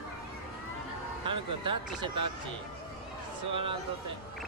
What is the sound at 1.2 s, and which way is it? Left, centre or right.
Speech, centre.